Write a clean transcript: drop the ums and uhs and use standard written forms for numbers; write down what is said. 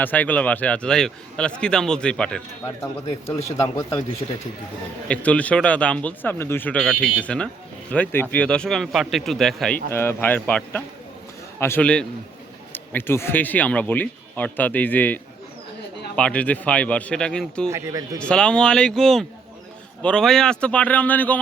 সাইকেলের বাসায় আছে। যাই হোক, তাহলে কি দাম বলছে এই পাটের? পাটের দাম কত? 4100 দাম করতে আমি 200 টাকা ঠিক দিতে পারি। 4100 টাকা দাম বলছে, আপনি 200 টাকা ঠিক দিচ্ছেন না ভাই? তো এই প্রিয় দর্শক, আমি পাটটা একটু দেখাই। ভাইয়ের পাটটা আসলে একটু ফ্রেশই আমরা বলি, অর্থাৎ এই যে পাটের যে ফাইবার সেটা কিন্তু। সালামু আলাইকুম বড় ভাই, আজ তো পাটের আমদানি কম।